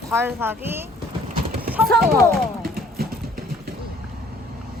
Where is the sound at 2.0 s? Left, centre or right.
Right.